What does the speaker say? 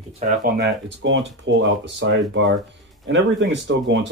You tap on that, it's going to pull out the sidebar, and everything is still going to